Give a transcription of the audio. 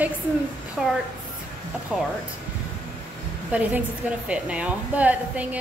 Take some parts apart, but he thinks it's gonna fit now. But the thing